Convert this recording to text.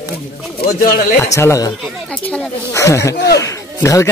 अच्छा लगा। अच्छा लगा। घर का।